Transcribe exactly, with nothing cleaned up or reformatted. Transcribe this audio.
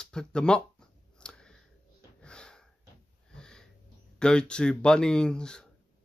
Pick them up. Go to Bunnings.